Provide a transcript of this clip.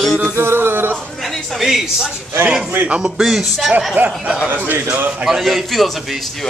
Beast. Hey, that's me. I'm a beast. That's me, dog. Oh, yeah, Philo's a beast. You.